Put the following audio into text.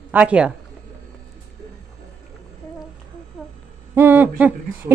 Aqui, ó.